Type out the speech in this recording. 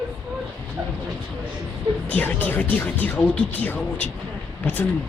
Тихо, тихо, тихо, тихо. Вот тут тихо очень. Пацаны.